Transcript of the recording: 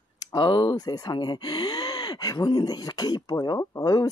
어우 세상에, 에보니인데 이렇게 이뻐요? 어우.